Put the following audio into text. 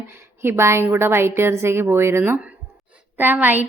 ഹിബായും കൂടെ വൈറ്റ് നേർച്ചയ്ക്ക് പോയിരുന്നു. വൈറ്റ്.